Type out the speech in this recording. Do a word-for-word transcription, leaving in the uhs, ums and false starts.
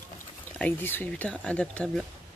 Avec distributeur adaptable.